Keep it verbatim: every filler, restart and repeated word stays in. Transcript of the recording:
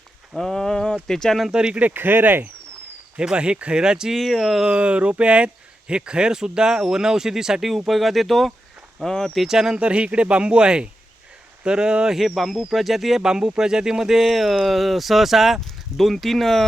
अ, त्याच्यानंतर इकडे खैर आहे. हे बा, हे खैराची अ, रोपे आहेत. हे खैरसुद्धा वनौषधीसाठी उपयोगात येतो. अ, त्याच्यानंतर हे इकडे बांबू आहे. तर अ, हे बांबू प्रजाती आहे. बांबू प्रजातीमध्ये अ, सहसा दोन तीन.